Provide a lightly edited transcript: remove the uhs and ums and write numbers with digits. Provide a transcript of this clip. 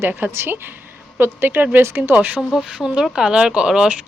দেখাচ্ছি। প্রত্যেকটা ড্রেস কিন্তু অসম্ভব সুন্দর, কালার রস।